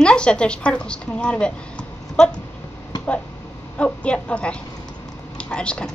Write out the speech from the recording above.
Nice that there's particles coming out of it. What? What? Oh, yeah, okay. I just couldn't.